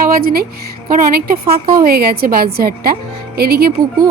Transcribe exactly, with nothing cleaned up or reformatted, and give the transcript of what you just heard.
আওয়াজ নেই, কারণ অনেকটা ফাঁকা হয়ে গেছে বাঁশঝাড়টা। এদিকে পুকু।